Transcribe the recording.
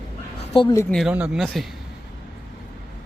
પબ્લિકની રોનક નથી.